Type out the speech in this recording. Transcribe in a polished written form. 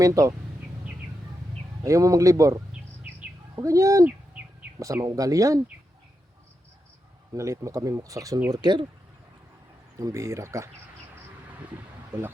Semento. Ayaw mo maglibor. O ganyan. Masamang ugali yan. Nalit mo kami construction worker. Ang bihira ka. Wala.